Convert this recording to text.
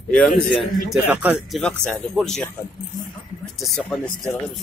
يا مزيان، اتفاق سهل، كلشي قل، حتى السوق الناس غير.